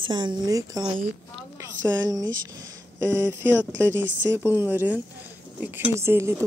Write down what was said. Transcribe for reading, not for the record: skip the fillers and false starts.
Desenli, gayet güzelmiş. Fiyatları ise bunların 250.